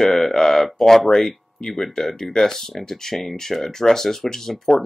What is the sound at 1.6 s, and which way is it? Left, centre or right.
Speech, centre.